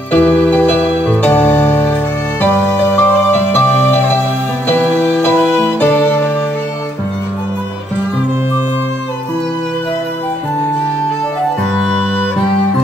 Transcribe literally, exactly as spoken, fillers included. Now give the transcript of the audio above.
(no speech)